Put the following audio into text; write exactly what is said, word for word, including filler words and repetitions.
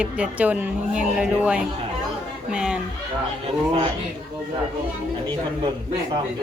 บอย่าจนเฮงๆรวยๆแมน อันนี้คนเบิ่งซ่อง